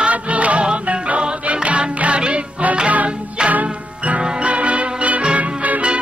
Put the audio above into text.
ず音頭でシャシャリコシャンシャン。